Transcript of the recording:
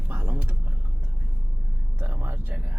ভালো মতো পার্ক করতে হবে। তো আমার জায়গা।